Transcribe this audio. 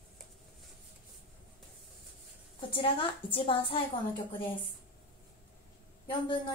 こちらが一番最後の曲です。4分の